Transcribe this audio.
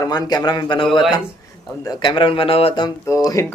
अरमान cameraman बना हुआ था, कैमरामैन बना हुआ था तो इनको।